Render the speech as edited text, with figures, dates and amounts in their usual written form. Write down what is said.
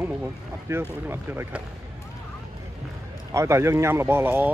បងប្អូនអត់ជឿខ្ញុំអត់ជឿដាច់ខាតឲ្យតែយើងញ៉ាំរបស់ល្អ។